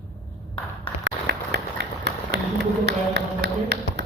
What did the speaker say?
শ্রী সুব্রত রায় মহাশয়কে।